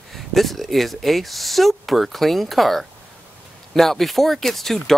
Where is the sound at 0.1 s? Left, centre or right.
Centre.